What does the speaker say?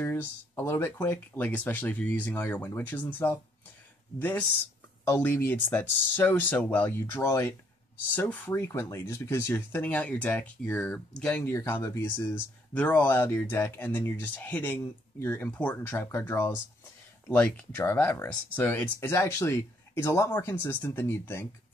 A little bit quick, like especially if you're using all your Windwitches and stuff. This alleviates that so, so well. You draw it so frequently just because you're thinning out your deck, you're getting to your combo pieces, they're all out of your deck, and then you're just hitting your important trap card draws like Jar of Avarice. So it's a lot more consistent than you'd think.